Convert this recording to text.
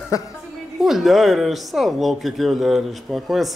Olheiras, sabe lá o que é que é olheiras, pá, com essa.